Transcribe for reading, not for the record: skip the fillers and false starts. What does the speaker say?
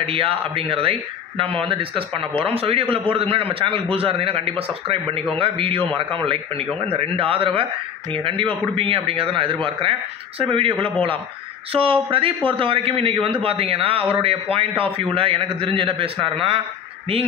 அடியா அப்படிங்கிறதை நம்ம வந்து டிஸ்கஸ் பண்ண போகிறோம். ஸோ வீடியோக்குள்ளே போகிறதுக்கு முன்னாடி நம்ம சேனலுக்கு புதுசாக இருந்தீங்கன்னா கண்டிப்பாக சப்ஸ்கிரைப் பண்ணிக்கோங்க, வீடியோ மறக்காமல் லைக் பண்ணிக்கோங்க. இந்த ரெண்டு ஆதரவை நீங்கள் கண்டிப்பாக கொடுப்பீங்க அப்படிங்கிறத நான் எதிர்பார்க்குறேன். ஸோ இப்போ வீடியோக்குள்ளே போகலாம். ஸோ பிரதீப் பொறுத்த வரைக்கும் இன்றைக்கி வந்து பார்த்தீங்கன்னா அவருடைய பாயிண்ட் ஆஃப் வியூவில் எனக்கு தெரிஞ்சு என்ன பேசினாருன்னா, நீங்கள்